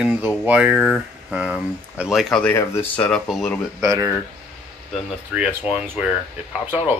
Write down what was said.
In the wire, I like how they have this set up a little bit better than the 3S1s where it pops out all